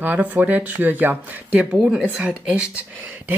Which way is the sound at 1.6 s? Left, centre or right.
Centre.